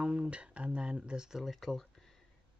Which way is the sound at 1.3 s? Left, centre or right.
Centre.